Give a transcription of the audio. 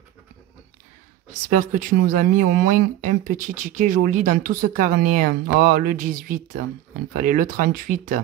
J'espère que tu nous as mis au moins un petit ticket joli dans tout ce carnet. Oh, le 18. Il fallait le 38.